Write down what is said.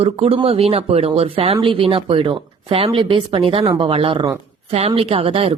ஒரு குடும்பம் வீணா போயிடும், ஒரு ஃபேமிலி வீணா போயிடும். ஃபேமிலி பேஸ் பண்ணி தான் நம்ம வளர்றோம், ஃபேமிலிக்காக தான்.